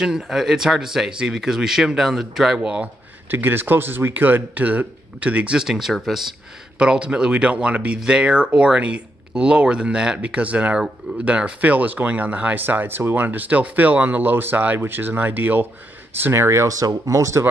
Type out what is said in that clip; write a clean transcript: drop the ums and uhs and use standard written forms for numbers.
It's hard to say, see, because we shimmed down the drywall to get as close as we could to the existing surface, but ultimately we don't want to be there or any lower than that, because then our fill is going on the high side. So we wanted to still fill on the low side, which is an ideal scenario. So most of